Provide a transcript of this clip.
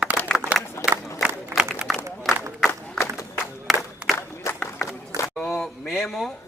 So మేము.